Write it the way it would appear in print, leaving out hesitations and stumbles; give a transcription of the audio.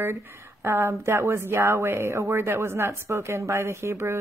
That was Yahweh, a word that was not spoken by the Hebrews.